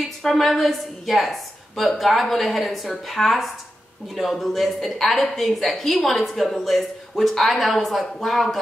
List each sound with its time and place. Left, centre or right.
0.2 s a woman's voice: centre